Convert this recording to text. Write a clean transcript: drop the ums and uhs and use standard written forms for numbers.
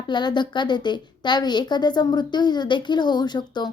आपल्याला धक्का देते, त्यावेळी एखाद्याचा मृत्यू देखील होऊ शकतो.